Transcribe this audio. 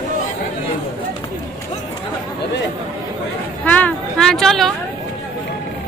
হ্যাঁ হ্যাঁ চলো।